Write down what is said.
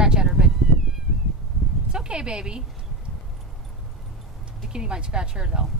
Scratch at her, but it's okay, baby. The kitty might scratch her, though.